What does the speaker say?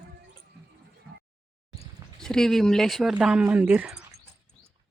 श्री विमलेश्वर धाम मंदिर.